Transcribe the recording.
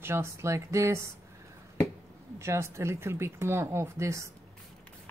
Just like this. Just a little bit more of this.